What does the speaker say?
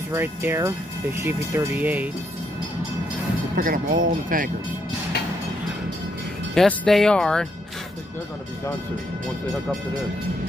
Right there, the GP38. They're picking up all the tankers. Yes, they are. I think they're going to be done soon once they hook up to this.